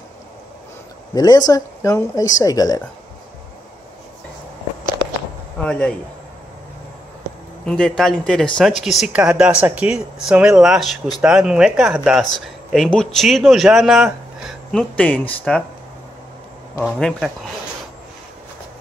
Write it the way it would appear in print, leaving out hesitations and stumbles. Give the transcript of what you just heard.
Beleza? Então é isso aí, galera. Olha aí. Um detalhe interessante que esse cardaço aqui são elásticos, tá? Não é cardaço, é embutido já no tênis, tá? Ó, vem pra cá.